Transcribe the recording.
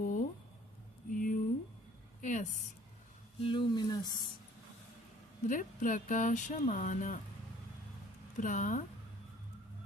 Luminous ಅಂದರೆ ಪ್ರಕಾಶಮಾನ.